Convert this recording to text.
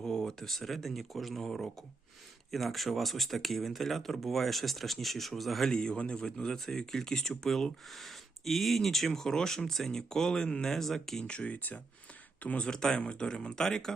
Обслуговувати всередині кожного року. Інакше у вас ось такий вентилятор, буває ще страшніше, що взагалі його не видно за цією кількістю пилу. І нічим хорошим це ніколи не закінчується. Тому звертаємось до ремонтаріка.